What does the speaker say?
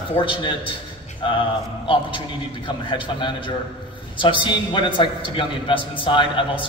Fortunate opportunity to become a hedge fund manager. So I've seen what it's like to be on the investment side. I've also